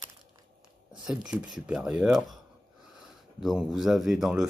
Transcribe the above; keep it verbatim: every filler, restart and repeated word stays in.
C'est le tube supérieur. Donc vous avez dans le